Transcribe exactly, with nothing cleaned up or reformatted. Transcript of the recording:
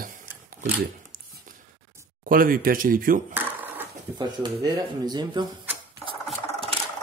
Così. Quale vi piace di più? Vi faccio vedere un esempio.